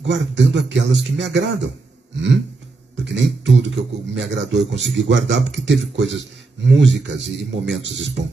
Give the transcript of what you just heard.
Guardando aquelas que me agradam. Porque nem tudo que me agradou eu consegui guardar, porque teve coisas, músicas e momentos espontâneos.